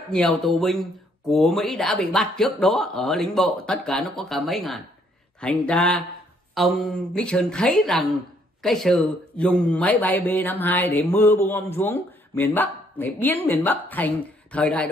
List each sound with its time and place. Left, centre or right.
0.1 s a man's voice: centre